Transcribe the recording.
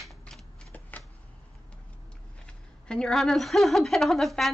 And you're on a little bit on the fence.